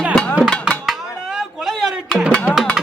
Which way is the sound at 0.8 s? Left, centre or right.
Centre.